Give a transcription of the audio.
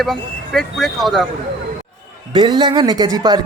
এবং পেট পুড়ে খাওয়া দাওয়া করি। বেলডাঙ্গা নেতাজি পার্ক।